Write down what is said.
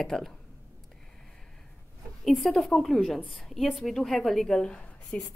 Instead of conclusions, yes, we do have a legal system.